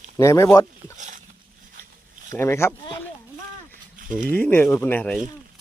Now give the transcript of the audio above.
เหนื่อยไหมบด เหนื่อยไหมครับ เหนื่อยมาก อีเหนื่อยโอ้ยเป็นไง